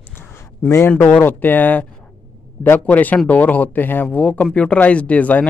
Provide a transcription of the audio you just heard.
Main door होते हैं, decoration door होते हैं, वो कंप्यूटराइज्ड डिज़ाइन।